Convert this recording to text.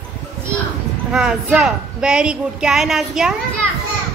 हाँ, ज। Very good. क्या है नाजिया?